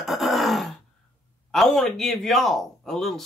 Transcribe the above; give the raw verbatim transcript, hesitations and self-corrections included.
I want to give y'all a little